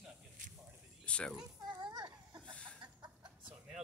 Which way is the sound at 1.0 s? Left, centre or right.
Centre.